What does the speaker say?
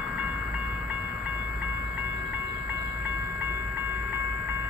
(no speech)